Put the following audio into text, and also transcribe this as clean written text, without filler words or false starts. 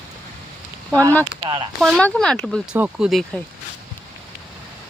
ફોનમાં કેમ આટલું બધું ચોખ્ખું દેખાય?